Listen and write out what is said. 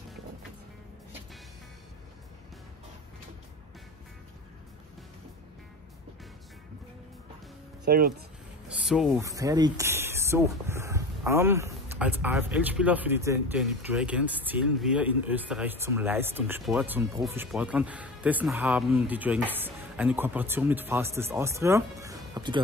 Sehr gut. So, fertig. So, als AFL-Spieler für die Danube Dragons zählen wir in Österreich zum Leistungssport, zum Profisportlern. Dessen haben die Dragons eine Kooperation mit Fastest Austria. Habt ihr